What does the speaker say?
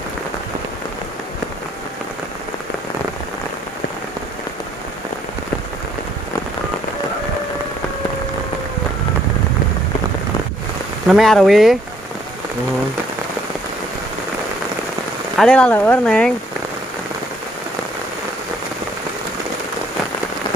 Namanya Arwi. Ada laleur, Neng.